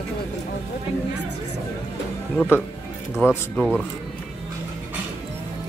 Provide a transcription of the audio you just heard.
В этом, а вот в этом есть. Ну, это $20.